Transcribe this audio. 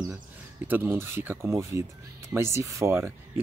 E todo mundo fica comovido. Mas e fora? E